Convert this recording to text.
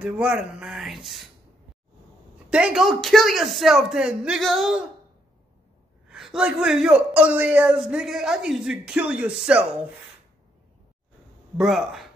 What a night. Then go kill yourself then, nigga! Like with your ugly ass nigga, I need you to kill yourself. Bruh.